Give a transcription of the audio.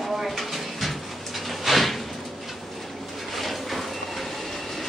Orange.